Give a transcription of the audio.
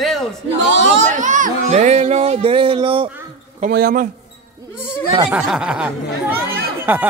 No. Déjenlo, déjenlo. ¿Cómo se llama?